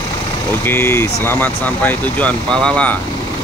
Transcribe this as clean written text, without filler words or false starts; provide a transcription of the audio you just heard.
Oke, selamat sampai tujuan Palala.